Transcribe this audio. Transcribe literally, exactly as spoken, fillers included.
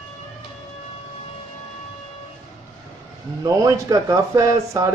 नौ inch का कफ है, साढ़े।